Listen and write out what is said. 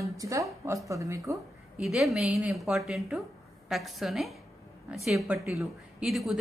మంచిగా వస్తుంది మీకు. ఇదే మెయిన్ ఇంపార్టెంట్ టక్స్ అని షేప్ పట్టీలు. ఇది.